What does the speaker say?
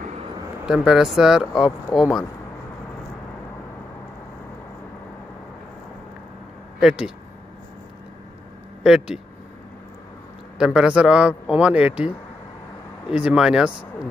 Temperature of Oman 80, 80. Temperature of Oman 80 is minus.